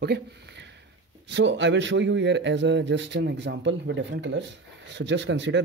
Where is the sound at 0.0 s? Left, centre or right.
Right.